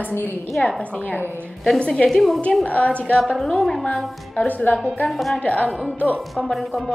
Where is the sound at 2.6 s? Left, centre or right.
Left.